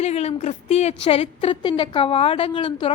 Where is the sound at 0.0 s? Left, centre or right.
Left.